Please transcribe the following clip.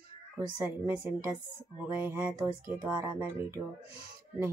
कुछ शरीर में सिम्टम्स हो गए हैं, तो इसके द्वारा मैं वीडियो नहीं।